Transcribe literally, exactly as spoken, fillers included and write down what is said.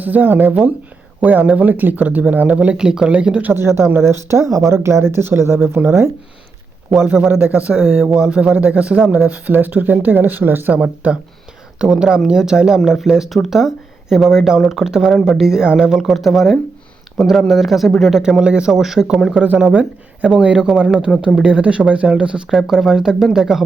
যে আনেবল, ওই আনেবলে ক্লিক করে দিবেন। আনেবলে ক্লিক করলে কিন্তু সাথে সাথে আপনার অ্যাপসটা আবারও গ্যালারিতে চলে যাবে পুনরায়। ওয়ালপেপারে দেখাচ্ছে, ওয়ালপেপারে দেখাচ্ছে যে আপনার apps play store কিন্তু এখানে চলে আসছে আমারটা। তো বন্ধুরা, আপনিও চাইলে আপনার প্লে স্টোরটা এভাবে ডাউনলোড করতে পারেন বা আনএবল করতে পারেন। বন্ধুরা, আপনাদের কাছে ভিডিওটা কেমন লেগেছে অবশ্যই কমেন্ট করে জানাবেন এবং এইরকম আরও নতুন নতুন ভিডিও পেতে সবাই চ্যানেলটা সাবস্ক্রাইব করে পাশে থাকবেন। দেখা হবে।